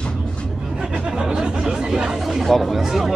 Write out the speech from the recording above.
Pardon, merci.